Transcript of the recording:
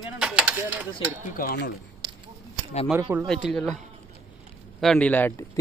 ഇങ്ങനെ വെച്ചാലേ ഇത് ശരിക്കും കാണുള്ളൂ. മെമ്മറി ഫുള്ളായിട്ടില്ലല്ലോ. കണ്ടില്ല.